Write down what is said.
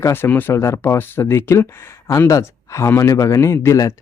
असा मुसळधार पावसाचा देखील अंदाज हवामान विभागाने दिला आहे.